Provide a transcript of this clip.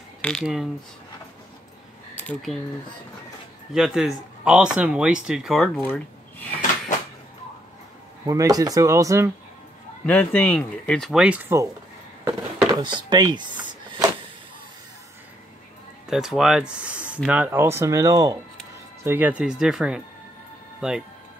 Tokens. Tokens. You got this awesome wasted cardboard. What makes it so awesome? Nothing. It's wasteful of space. That's why it's not awesome at all. So you got these different, like,